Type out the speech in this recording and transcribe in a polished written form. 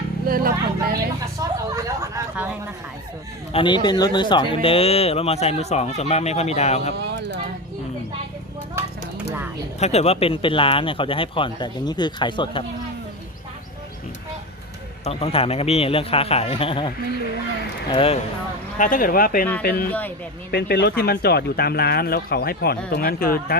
เลยเราผ่อนได้ไหม เขาให้มาขายสด อันนี้เป็นรถมือสองเอ็มเดอร์รถมอเตอร์ไซค์มือสองส่วนมากไม่ค่อยมีดาวครับ อ๋อเหรอ อืม หลาย ถ้าเกิดว่าเป็นร้านเนี่ยเขาจะให้ผ่อนแต่อย่างนี้คือขายสดครับต้องถามแมงกะบี้เรื่องค้าขาย ไม่รู้ไง เออ ถ้าเกิดว่าเป็น ย่อยแบบนี้ เป็นรถที่มันจอดอยู่ตามร้านแล้วเขาให้ผ่อนตรงนั้นคือ